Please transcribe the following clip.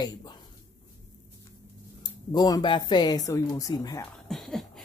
Going by fast so you won't see my house.